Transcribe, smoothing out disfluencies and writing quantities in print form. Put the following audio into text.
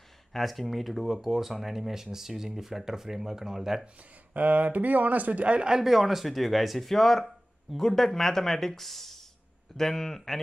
asking me to do a course on animations using the Flutter framework and all that. To be honest with you, I'll be honest with you guys. If you're good at mathematics, then